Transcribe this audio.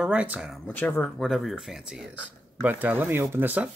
Or right side on, whatever your fancy is. But let me open this up.